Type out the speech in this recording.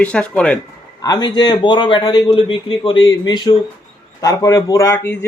বিশ্বাস করেন, আমি যে বড় ব্যাটারিগুলি বিক্রি করি, মিশুক, তারপরে বোরাক, ইজি।